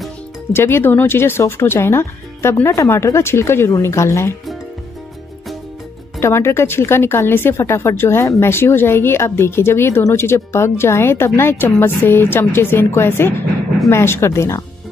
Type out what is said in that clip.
जब ये दोनों चीज़ें सॉफ्ट हो जाए ना, तब ना टमाटर का छिलका जरूर निकालना है। टमाटर का छिलका निकालने से फटाफट जो है मैशी हो जाएगी। अब देखिए जब ये दोनों चीज़ें पक जाएं तब ना एक चम्मच से, चमचे से इनको ऐसे मैश कर देना।